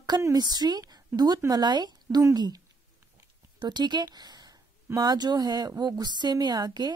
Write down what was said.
मक्खन मिश्री दूध मलाई दूंगी। तो ठीक है, माँ जो है वो गुस्से में आके।